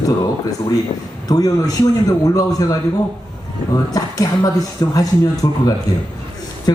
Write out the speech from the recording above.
도록 그래서 우리 도의원 시의원님들 올라오셔가지고 짧게 한마디씩 좀 하시면 좋을 것 같아요.